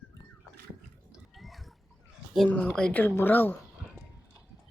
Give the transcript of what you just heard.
Yan mga ka-idol, buraw.